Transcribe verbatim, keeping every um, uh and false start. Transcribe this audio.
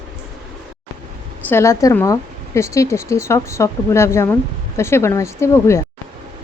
चला तर मग tasty tasty soft soft gulab jamun कसे बनवायचे ते बघूया.